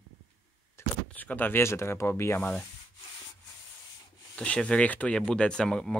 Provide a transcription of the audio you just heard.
Tylko szkoda wieży trochę poobijam, ale to się wyrychtuje budę.